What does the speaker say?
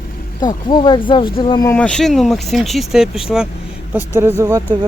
Так, Вова, як завжди, ламав машину, Максим чисто, я пішла пастеризувати.